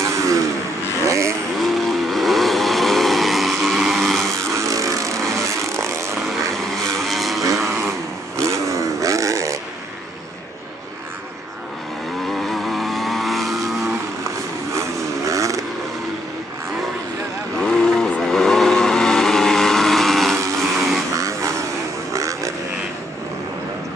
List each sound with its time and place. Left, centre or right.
0.0 s vehicle: right
1.6 s vehicle: centre
4.3 s vehicle: right
7.0 s vehicle: centre
8.4 s vehicle: right
12.3 s vehicle: centre
14.7 s vehicle: right
17.6 s vehicle: centre
21.1 s a sound: right